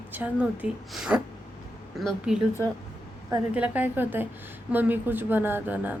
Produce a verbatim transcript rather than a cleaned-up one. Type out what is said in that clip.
इच्छाच नव्हती. मग पिलूचं, अरे तिला काय कळतंय, "मम्मी, कुछ बना दो ना."